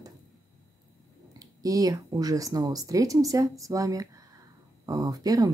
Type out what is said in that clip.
И уже снова встретимся с вами в первом.